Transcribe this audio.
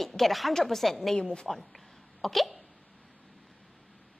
Get 100%, then you move on. Okay?